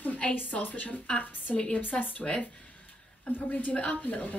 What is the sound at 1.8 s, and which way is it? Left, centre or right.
A woman's voice, left.